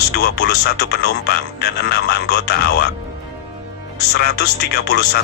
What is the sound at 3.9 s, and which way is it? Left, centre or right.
Speech, left.